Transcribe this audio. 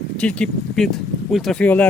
Тільки під ультрафіолетовим.